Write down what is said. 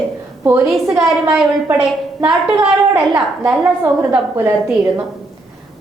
പോലീസുകാരുമായി ഉൾപ്പെടെ നാട്ടുകാരോടെല്ലാം നല്ല സൗഹൃദം പുലർത്തിയിരുന്നു.